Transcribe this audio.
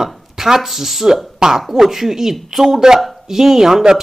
它只是把过去一周的阴阳的。